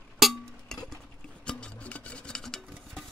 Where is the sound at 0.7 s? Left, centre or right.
Centre.